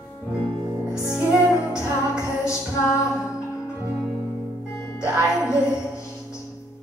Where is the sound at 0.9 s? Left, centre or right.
Left.